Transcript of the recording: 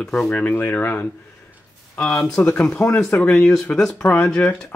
The programming later on. So the components that we're going to use for this project